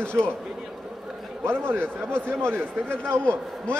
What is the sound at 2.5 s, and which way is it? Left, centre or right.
Speech, right.